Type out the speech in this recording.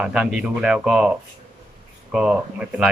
ท่านที่รู้แล้วก็ไม่เป็นไร